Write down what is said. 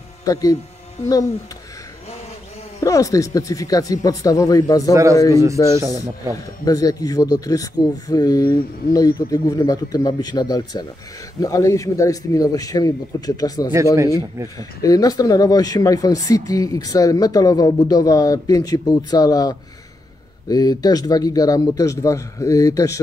Takiej, no, prostej specyfikacji podstawowej, bazowej, bez jakichś wodotrysków. No i tutaj głównym atutem ma być nadal cena. No ale jedźmy dalej z tymi nowościami, bo kurczę, czas nas goni. Jedźmy. Następna nowość, MyPhone City XL, metalowa obudowa, 5,5 cala, też 2 giga RAMu, też